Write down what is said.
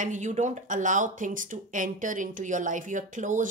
And you don't allow things to enter into your life. You are closed.